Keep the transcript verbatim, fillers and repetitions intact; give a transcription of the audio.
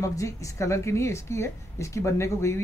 जी इस कलर की नहीं है, इसकी है, इसकी बनने को गई हुई।